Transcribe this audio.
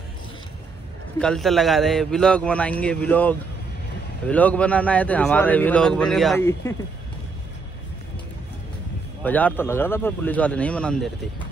कल तो लगा रहे व्लॉग बनाएंगे, व्लॉग बनाना है तो हमारा व्लॉग बन गया। बाजार तो लग रहा था पर पुलिस वाले नहीं बनाने दे रहे थे।